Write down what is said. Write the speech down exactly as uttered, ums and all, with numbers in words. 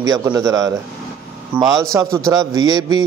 भी आपको नज़र आ रहा है। माल साफ़ सुथरा, V I P.